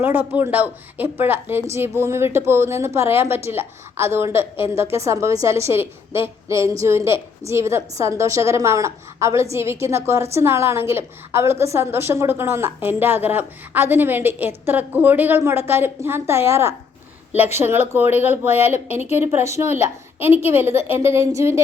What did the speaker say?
അവളോടൊപ്പം ഉണ്ടാവും. എപ്പോഴാ രഞ്ജു ഈ ഭൂമി വിട്ടു പോകുന്നതെന്ന് പറയാൻ പറ്റില്ല. അതുകൊണ്ട് എന്തൊക്കെ സംഭവിച്ചാലും ശരി, ദേ രഞ്ജുവിന്റെ ജീവിതം സന്തോഷകരമാവണം. അവൾ ജീവിക്കുന്ന കുറച്ച് നാളാണെങ്കിലും അവൾക്ക് സന്തോഷം കൊടുക്കണമെന്നാണ് എന്റെ ആഗ്രഹം. അതിനുവേണ്ടി എത്ര കോടികൾ മുടക്കാനും ഞാൻ തയ്യാറാ. ലക്ഷങ്ങൾ കോടികൾ പോയാലും എനിക്കൊരു പ്രശ്നവുമില്ല. എനിക്ക് വലുത് എന്റെ രഞ്ജുവിന്റെ.